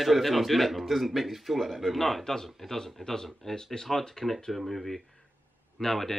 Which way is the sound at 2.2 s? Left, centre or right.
Centre.